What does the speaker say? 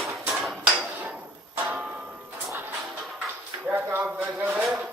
Jak tam, dałeś radę?